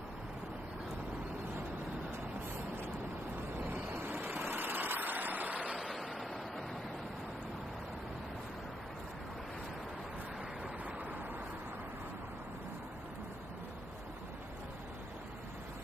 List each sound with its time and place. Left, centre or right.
3.7 s vehicle: right